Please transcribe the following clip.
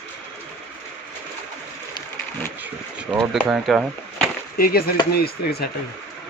अच्छा, और दिखाएं क्या है? एक है सर इसमें इस तरह के सेट है।